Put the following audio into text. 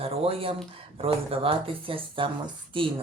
Героям розвиватися самостійно.